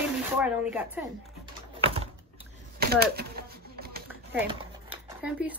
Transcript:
Before I only got 10. But hey, 10-piece.